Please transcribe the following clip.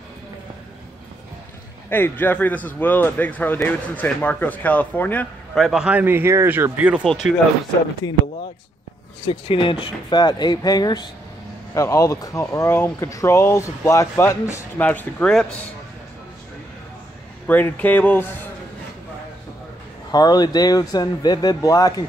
Hey Jeffrey, this is Will at Biggs Harley-Davidson, San Marcos, California. Right behind me here is your beautiful 2017 Deluxe 16-inch fat ape hangers. Got all the chrome controls with black buttons to match the grips, braided cables, Harley-Davidson vivid black and